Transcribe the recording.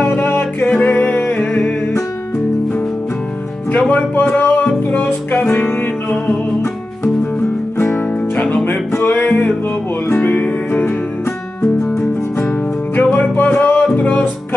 A querer. Yo voy por otros caminos, ya no me puedo volver. Yo voy por otros.